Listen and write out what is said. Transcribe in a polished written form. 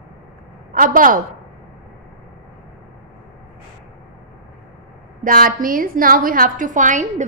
above. That means now we have to find the